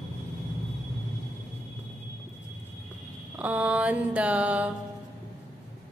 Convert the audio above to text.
On the